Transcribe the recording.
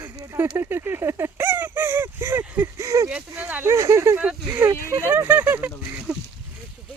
वेचणं झाल्यानंतर परत व्हिडिओ येईल.